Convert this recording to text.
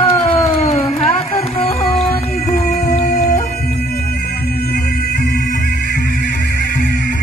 Hatur nuhun, Ibu.